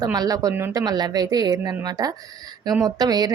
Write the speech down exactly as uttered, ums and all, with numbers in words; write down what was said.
మళ్ళీ కొన్ని ఉంటే మళ్ళీ అవి అయితే ఏరిన అనమాట. ఇక మొత్తం ఏరిన.